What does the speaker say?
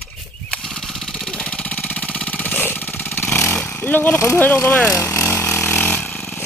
Lông có nó không hơi đâu mà.